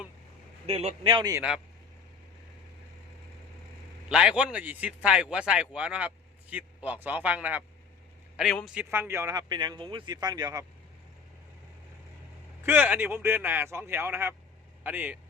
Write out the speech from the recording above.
เดินรถแนวนี้นะครับ หลายคนก็สิชิดซ้ายขวาซ้ายขวาเนาะครับชิดออกสองฝั่งนะครับ อันนี้ผมชิดฝั่งเดียวนะครับ เป็นอย่างผมก็ชิดฝั่งเดียวครับ คืออันนี้ผมเดินหน้าสองแถวนะครับ อันนี้